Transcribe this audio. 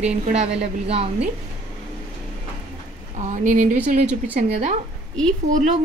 Green కూడా అవైలబుల్గా ఉంది. నేను ఇండివిజువల్గా చూపించాను కదా, ఈ ఫోర్లో.